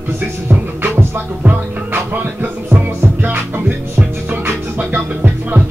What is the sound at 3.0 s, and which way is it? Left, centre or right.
Music, right.